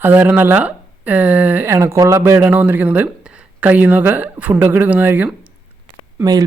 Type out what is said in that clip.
അത് കാരണം നല്ല ഇണക്കമുള്ള ബേഡാണ് വന്നിരിക്കുന്നത്. കയ്യിൽ നിന്നൊക്കെ ഫുഡൊക്കെ എടുക്കുന്നതായിരിക്കും മെയിൽ.